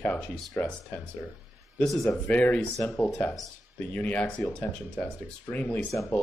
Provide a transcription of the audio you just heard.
Cauchy stress tensor. This is a very simple test, the uniaxial tension test, extremely simple.